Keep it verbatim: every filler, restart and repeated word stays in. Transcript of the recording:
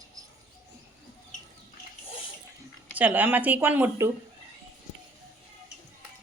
ચલો, આમાંથી કોણ મોટું?